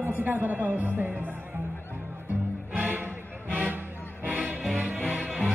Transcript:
Musical para todos ustedes.